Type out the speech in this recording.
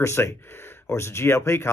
Or as the GOP